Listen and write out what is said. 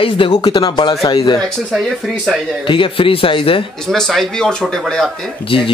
Size देखो कितना बड़ा साइज है, एक्सेल साइज है, फ्री साइज है, ठीक है, फ्री साइज है। इसमें साइज भी और छोटे बड़े आते हैं। जी।